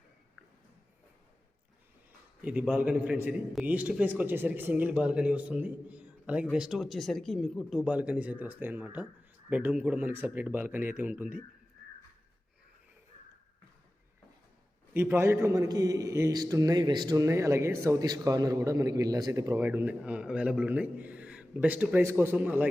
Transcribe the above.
ఇది balcony friends. ఇది east ఫేస్కి వచ్చేసరికి సింగిల్ బాల్కనీ వస్తుంది. అలాగే వెస్ట్ వచ్చేసరికి మీకు 2 బాల్కనీస్ అయితే వస్తాయి అన్నమాట. బెడ్రూమ్ కూడా మనకి సపరేట్ బాల్కనీ అయితే ఉంటుంది. ఈ ప్రాజెక్ట్లో మనకి ఈస్ట్ ఉన్నాయి, వెస్ట్ ఉన్నాయి, అలాగే south east corner కూడా మనకి విల్లాస్ అయితే ప్రొవైడ్ ఉన్నాయి, అవైలబుల్ ఉన్నాయి. బెస్ట్ ప్రైస్ కోసం అలాగే.